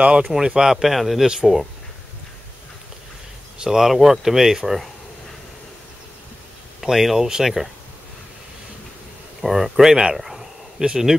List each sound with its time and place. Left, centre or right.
0.0 s speech: right
0.7 s speech: centre
3.5 s speech: centre
6.8 s speech: centre
9.4 s speech: centre
10.1 s a sound: centre